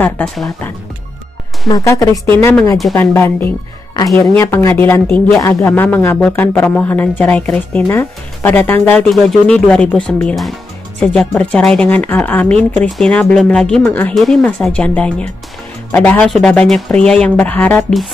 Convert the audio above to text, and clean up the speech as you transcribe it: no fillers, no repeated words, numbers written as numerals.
Jakarta Selatan. Maka Kristina mengajukan banding. Akhirnya Pengadilan Tinggi Agama mengabulkan permohonan cerai Kristina pada tanggal 3 Juni 2009. Sejak bercerai dengan Al-Amin, Kristina belum lagi mengakhiri masa jandanya. Padahal sudah banyak pria yang berharap bisa.